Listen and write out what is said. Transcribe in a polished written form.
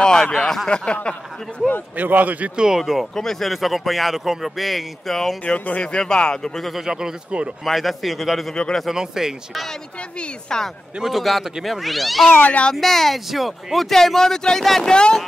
Olha, eu gosto de tudo. Como esse ano eu estou acompanhado com o meu bem, então eu tô reservado, por isso eu sou de óculos escuro. Mas assim, o que os olhos não vê, o coração não sente. Ai, me entrevista. Tem muito gato aqui mesmo, Juliana? Olha, médio, o termômetro ainda não